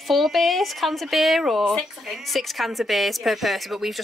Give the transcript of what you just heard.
4 beers, cans of beer, or 6, I think. 6 cans of beers per person, but we've just